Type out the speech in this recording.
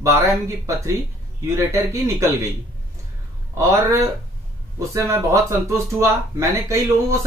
12 mm की पथरी ureter की निकल गई और उससे मैं बहुत संतुष्ट हुआ। मैंने कई लोगों को